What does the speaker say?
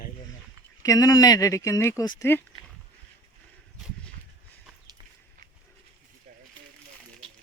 కిందనున్నాయి daddy, కిందకి వస్తే.